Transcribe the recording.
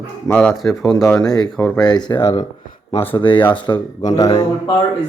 মা রাত্রে ফোন দেওয়া নেই, এই খবর পেয়ে আইছে। আর মার সাথে এই আসলো ঘন্টা।